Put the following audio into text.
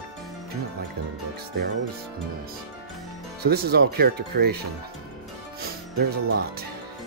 I do not like them in books. They are always a mess. So this is all character creation. There's a lot.